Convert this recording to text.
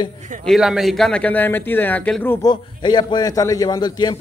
Y la mexicana que anda metida en aquel grupo, ellas pueden estarle llevando el tiempo.